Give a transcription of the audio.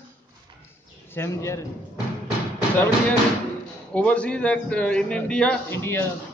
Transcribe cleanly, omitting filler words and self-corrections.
7 years. 7 years overseas and in India? India.